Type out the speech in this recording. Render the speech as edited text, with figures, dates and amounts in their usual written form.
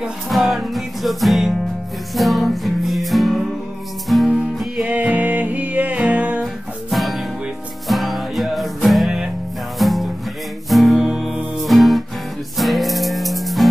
A heart needs a beat, it's something new. Yeah. I love you with the fire red, now it's turning blue. You said.